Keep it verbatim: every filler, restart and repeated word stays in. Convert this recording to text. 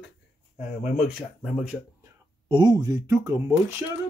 Uh, my mugshot, my mugshot. Oh, they took a mugshot of